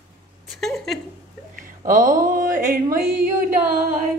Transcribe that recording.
Oo, elma yiyorlar.